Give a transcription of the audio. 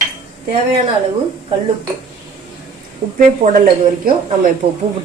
தேவையான அளவு கல்லுப்பு. உப்பே போடலை இது வரைக்கும். நம்ம இப்போ உப்பு.